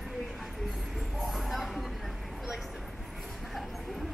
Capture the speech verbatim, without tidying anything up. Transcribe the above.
Who likes to?